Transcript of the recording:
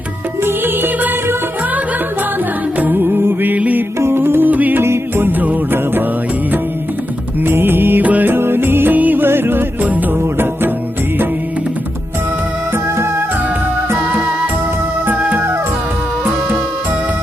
നീ വരൂ ഭാഗം വാങ്ങാൻ. പൂവിളി പൂവിളി പൊന്നോണമായി, നീ വരൂ നീ വരൂ പൊന്നോണത്തുമ്പി.